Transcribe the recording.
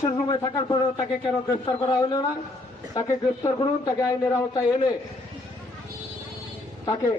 রুমে থাকার পরেও তাকে কেন গ্রেফতার করা হলো না? তাকে গ্রেফতার করুন, তাকে আইনের আওতায় এনে তাকে।